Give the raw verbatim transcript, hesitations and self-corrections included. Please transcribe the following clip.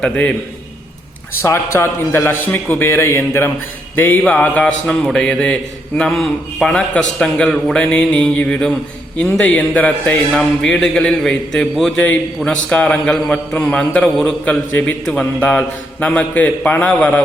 சாட்சாத் இந்த லட்சுமி குபேர இயந்திரம் தெய்வ ஆகர்ஷணம் உடையது. நம் பண கஷ்டங்கள் உடனே நீங்கிவிடும். இந்த எந்திரத்தை நம் வீடுகளில் வைத்து பூஜை புனஸ்காரங்கள் மற்றும் மந்திர உருக்கள் ஜெபித்து வந்தால் நமக்கு பண வரவு.